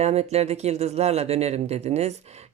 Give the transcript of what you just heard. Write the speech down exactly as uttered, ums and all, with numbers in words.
Alametlerdeki yıldızlarla dönerim dediniz.